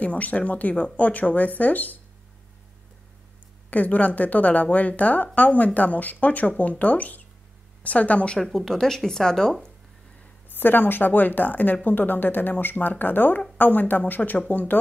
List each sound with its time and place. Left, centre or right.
0.0 s a woman's voice: left
3.7 s a woman's voice: left
8.4 s speech: centre
10.5 s a woman's voice: left